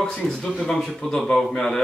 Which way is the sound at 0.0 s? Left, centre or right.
Left.